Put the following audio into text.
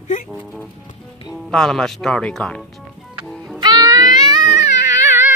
Täällä mä story card.